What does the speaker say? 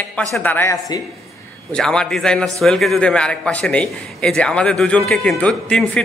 এক পাশে দাঁড়ায় আছি, আমার ডিজাইনার সোহেলকে যদি আমি আরেক পাশে নেই, এই যে আমাদের দুজনকে কিন্তু 3 ফিট।